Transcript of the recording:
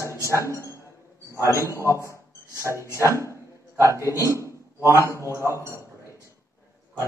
Solution, volume of solution containing 1 mole of electrolyte.